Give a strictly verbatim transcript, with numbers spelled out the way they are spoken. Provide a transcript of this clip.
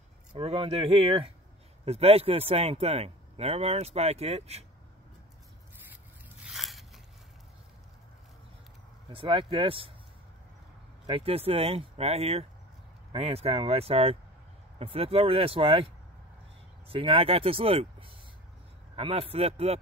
What we're gonna do here is basically the same thing. Another iron spike hitch. It's like this. Take this in right here. My hand's kind of way, sorry. And flip it over this way. See, now I got this loop. I'm gonna flip it up.